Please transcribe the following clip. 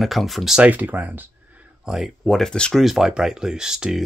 To come from safety grounds. Like, what if the screws vibrate loose? Do